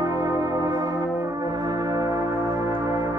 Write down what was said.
(no speech)